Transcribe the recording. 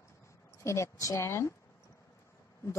फिर एक चैन।